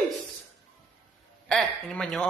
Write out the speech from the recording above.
Ini mah.